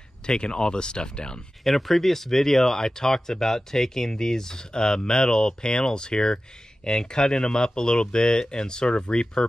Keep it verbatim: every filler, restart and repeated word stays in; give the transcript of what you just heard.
Taking all this stuff down. In a previous video, I talked about taking these uh, metal panels here and cutting them up a little bit and sort of repurposing.